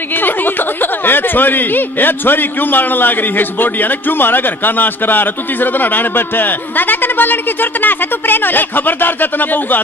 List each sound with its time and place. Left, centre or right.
0.1 s speech: left